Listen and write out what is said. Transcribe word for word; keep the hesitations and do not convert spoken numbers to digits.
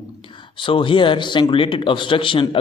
So here strangulated obstruction.